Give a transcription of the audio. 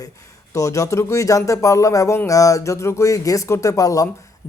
তো যতটুকুই জানতে পারলাম এবং যতটুকুই গেস করতে পারলাম।